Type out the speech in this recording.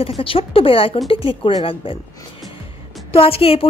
থাকা ছোট্ট বেল আইকনটি ক্লিক করে রাখবেন। তো আজকে এ।